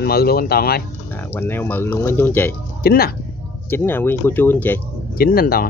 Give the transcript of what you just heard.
Mừ luôn anh Toàn ơi. Hoành eo mừ luôn anh chú anh chị. Chín nè. Chín nè quý cô chú anh chị. Chín anh Toàn.